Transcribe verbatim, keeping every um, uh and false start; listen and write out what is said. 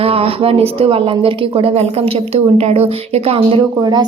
ఆహ్వానిస్తూ వాళ్ళందరికీ కూడా welcome చెప్తూ ఉంటాడు. ఇక అందరూ కూడా.